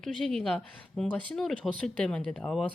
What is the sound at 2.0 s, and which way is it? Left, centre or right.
Speech, centre.